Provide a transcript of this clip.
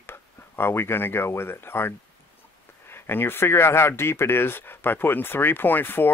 Are we going to go with it? And you figure out how deep it is by putting 3.4